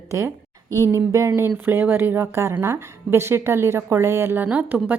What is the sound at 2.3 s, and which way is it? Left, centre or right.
A woman's voice, right.